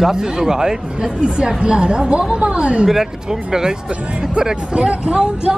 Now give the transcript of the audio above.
Du hast sie so gehalten. Das ist ja klar, da wollen wir mal. Gott, hat getrunken, der Rechte. Gott, hat getrunken. Der Countdown.